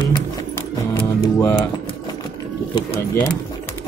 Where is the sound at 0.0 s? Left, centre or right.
Centre.